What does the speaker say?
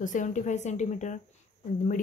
તો 75 centimeter.